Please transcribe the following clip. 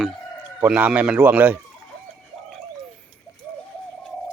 พ่นน้ำให้มันร่วงเลย